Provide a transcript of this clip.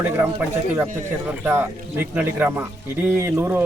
ಗ್ರಾಮ ಪಂಚಾಯತಿ ವ್ಯಾಪ್ತಿಗೆ ಸೇರಿದಂಥ ಬೀಕನಹಳ್ಳಿ ಗ್ರಾಮ ಇಡೀ 100.